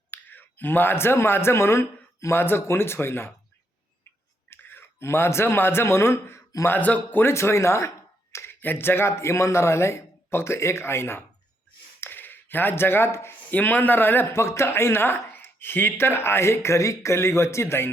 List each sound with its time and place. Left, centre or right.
0.1 s speech: left
4.4 s speech: left
6.7 s speech: left
7.3 s a sound: left
8.6 s speech: left
13.5 s speech: left